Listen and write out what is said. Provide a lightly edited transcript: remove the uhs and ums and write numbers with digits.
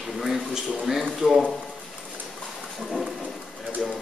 Noi in questo momento abbiamo